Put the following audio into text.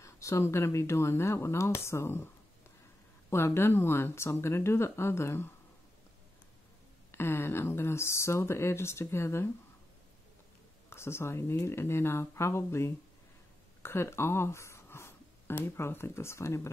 So I'm going to be doing that one also. Well, I've done one, so I'm going to do the other. And I'm going to sew the edges together because that's all you need. And then I'll probably cut off. Now you probably think that's funny, but